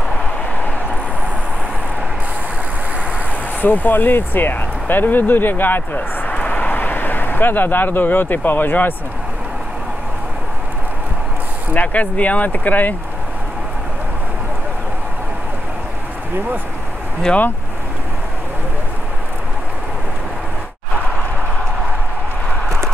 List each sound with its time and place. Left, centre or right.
3.6 s speech: left
6.2 s vehicle: left
11.7 s speech: left